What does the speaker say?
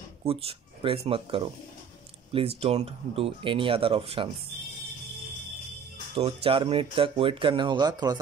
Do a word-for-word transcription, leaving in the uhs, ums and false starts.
कुछ प्रेस मत करो, please don't do any other options. तो चार मिनट तक वेट करना होगा थोड़ा सा।